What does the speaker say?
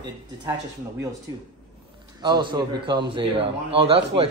It detaches from the wheels too. Oh, so it becomes a. Oh, that's why.